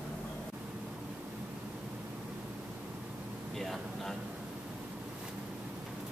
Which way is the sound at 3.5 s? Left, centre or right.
Centre.